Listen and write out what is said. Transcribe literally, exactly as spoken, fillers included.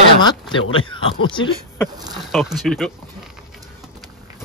え、待って、俺、青汁。青汁よ。